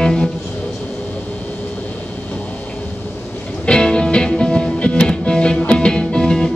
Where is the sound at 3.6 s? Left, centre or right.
Centre.